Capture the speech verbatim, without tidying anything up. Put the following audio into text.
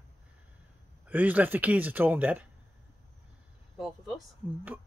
Who's left the keys at home, Deb? Both of us. B-